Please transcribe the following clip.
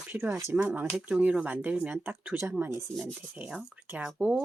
필요하지만 왕색 종이로 만들면 딱 두 장만 있으면 되세요. 그렇게 하고.